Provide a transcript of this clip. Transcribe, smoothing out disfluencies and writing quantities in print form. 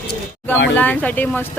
बघा, मुलांसाठी मस्त.